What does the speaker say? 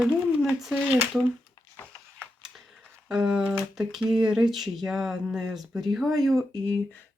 Не це, то такі речі я не зберігаю і.